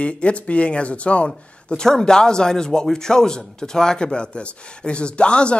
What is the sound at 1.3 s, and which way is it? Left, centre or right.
Speech, centre.